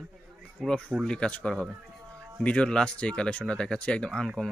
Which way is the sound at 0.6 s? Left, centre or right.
Centre.